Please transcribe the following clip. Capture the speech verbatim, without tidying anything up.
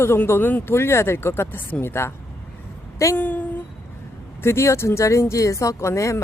정도는 돌려야 될 것 같았습니다. 땡! 드디어 전자레인지에서 꺼내.